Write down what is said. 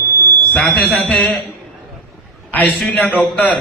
સાથે સાથે આઈસીયુના ડોક્ટર.